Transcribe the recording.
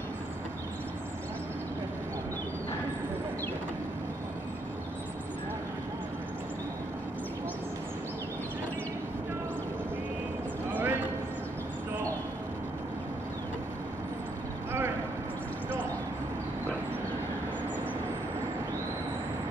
Owen, stop. Owen, stop.